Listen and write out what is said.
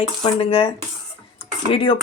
Like பண்ணுங்கள். Video.